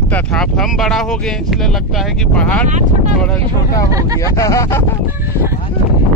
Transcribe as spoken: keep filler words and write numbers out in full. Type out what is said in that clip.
था, अब हम बड़ा हो गए इसलिए लगता है कि पहाड़ थोड़ा छोटा हो गया।